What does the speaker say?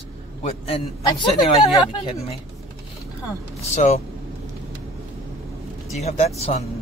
And I'm sitting there like, you gotta be kidding me. Huh. So, do you have that sun?